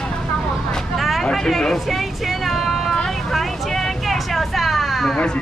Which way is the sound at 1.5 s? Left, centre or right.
Centre.